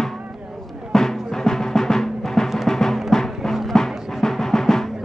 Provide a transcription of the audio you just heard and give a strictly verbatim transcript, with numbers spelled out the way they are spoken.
(no speech)